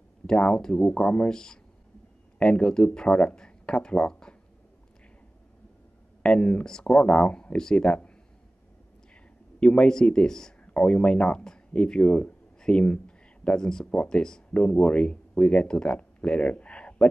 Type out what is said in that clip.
Down to WooCommerce and go to product catalog and scroll down. You see that you may see this or you may not if your theme doesn't support this. Don't worry, we'll get to that later. But